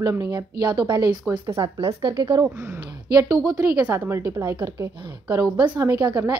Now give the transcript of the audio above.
नहीं है, या तो पहले इसको इसके साथ प्लस करके करो या 2 को 3 के साथ मल्टीप्लाई करके करो। बस हमें क्या करना है,